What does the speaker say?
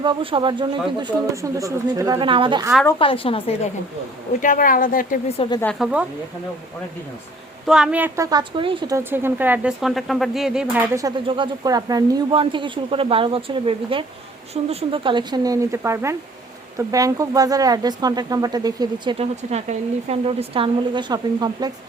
বাবু সবার জন্য কিন্তু সুন্দর সুন্দর শুজ নিতে পারবেন। আমাদের আরও কালেকশন আছে, এই দেখেন, ওইটা আবার আলাদা একটা এপিসোডে দেখাবো। এখানে অনেক ডিজাইন আছে। তো আমি একটা কাজ করি, সেটা হচ্ছে এখানকার address, contact number দিয়ে দিই। ভাইদের সাথে যোগাযোগ করে আপনার নিউবর্ন থেকে শুরু করে 12 বছরের বেবিদের সুন্দর সুন্দর কালেকশন নিয়ে নিতে পারবেন। তো ব্যাংকক বাজারের অ্যাড্রেস, কন্ট্যাক্ট নাম্বারটা দেখিয়ে দিচ্ছি। এটা হচ্ছে Dhaka elephant road, eastern Mallika shopping complex.